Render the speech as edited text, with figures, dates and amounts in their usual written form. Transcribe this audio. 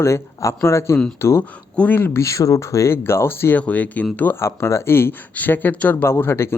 ফলে আপনারা কিন্তু কুড়িল বিশ্ব রোড হয়ে গাউসিয়া হয়ে কিন্তু আপনারা এই শেখেরচর বাবুরহাটে।